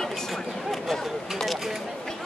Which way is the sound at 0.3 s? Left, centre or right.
Centre.